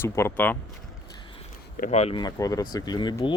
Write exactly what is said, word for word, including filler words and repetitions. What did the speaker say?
Супорта. Гальм на квадроциклі не було.